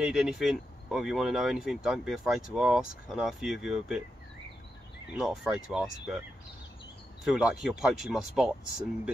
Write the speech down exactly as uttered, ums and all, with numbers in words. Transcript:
Need anything, or if you want to know anything, don't be afraid to ask. I know a few of you are a bit not afraid to ask, but feel like you're poaching my spots and a bit.